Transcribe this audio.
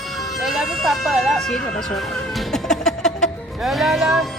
เร็วๆพี่ฟ้าเปิดแล้ว ชีสกับประชด เร็วๆเร็ว